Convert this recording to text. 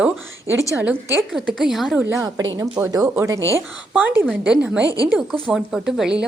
இடிச்சாலும் கேட்கறதுக்கு யாரும் இல்லை அப்படின்னும் போது உடனே பாண்டி வந்து நம்ம இந்துவுக்கு ஃபோன் போட்டு வெளியில.